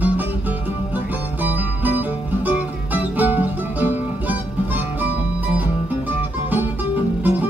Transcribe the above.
(no speech)